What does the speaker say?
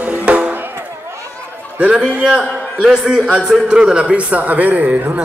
De la niña Leslie al centro de la pista. A ver, en una